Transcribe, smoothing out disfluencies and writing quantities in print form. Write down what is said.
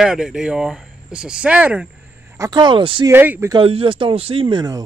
That they are. It's a Saturn. I call it a C8 because you just don't see minnows.